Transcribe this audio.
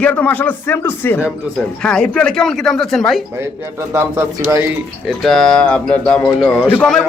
Gear তো মাশাআল্লাহ same to same. Same to same. হ্যাঁ, এই পেয়ারটা কেমন কি দাম চাচ্ছেন ভাই? ভাই, এই পেয়ারটার দাম চাচ্ছি ভাই, এটা আপনার দাম হইলো একটু কমে।